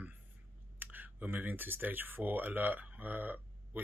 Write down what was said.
We're moving to stage 4 alert, which